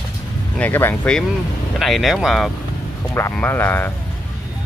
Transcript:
Này cái bàn phím, cái này nếu mà không lầm á là.